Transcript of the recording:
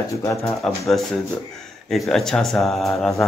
चुका था। अब बस एक अच्छा सा राजा।